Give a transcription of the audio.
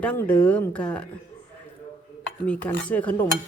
ดั้งเดิมก็มีการเสิร์ฟขนม